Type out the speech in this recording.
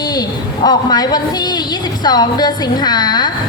ออกหมายวันที่ 22 เดือนสิงหา